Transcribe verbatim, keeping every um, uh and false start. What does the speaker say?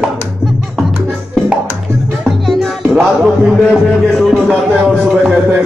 रात को पीते हैं, पी के टूट हो जाते हैं और सुबह कहते हैं।